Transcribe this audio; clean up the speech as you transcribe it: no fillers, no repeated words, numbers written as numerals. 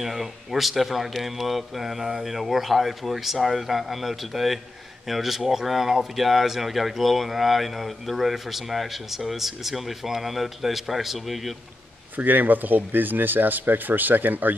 We're stepping our game up, and we're hyped, we're excited. I know today, just walking around, all the guys, got a glow in their eye. They're ready for some action. So it's going to be fun. I know today's practice will be good. Forgetting about the whole business aspect for a second, are